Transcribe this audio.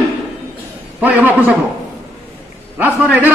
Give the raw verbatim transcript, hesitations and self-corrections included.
To emo kusabo. Rajkumar.